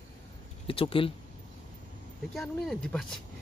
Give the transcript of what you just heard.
Dicukil. Iki anune ndi, Pas?